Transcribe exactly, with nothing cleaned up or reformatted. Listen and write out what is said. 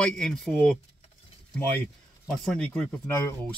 Waiting for my my friendly group of know-it-alls.